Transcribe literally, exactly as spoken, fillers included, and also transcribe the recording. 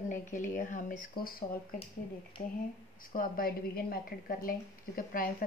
करने के लिए हम इसको सॉल्व करके देखते हैं। इसको आप by division method कर लें क्योंकि प्राइम।